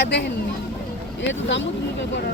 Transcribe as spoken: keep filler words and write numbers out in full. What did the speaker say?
দেখেননি, এ তো দামুদ মুখে।